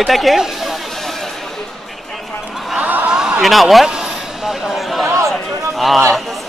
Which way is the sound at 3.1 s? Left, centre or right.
Centre.